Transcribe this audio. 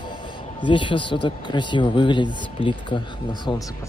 Здесь сейчас все так красиво выглядит, плитка на солнце.